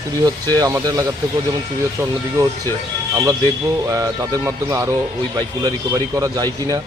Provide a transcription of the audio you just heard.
চুরি হচ্ছে আমাদের এলাকার থেকেও যেমন চুরি হচ্ছে, অন্যদিকেও হচ্ছে। আমরা দেখব তাদের মাধ্যমে আরও ওই বাইকগুলো রিকভারি করা যায় কিনা।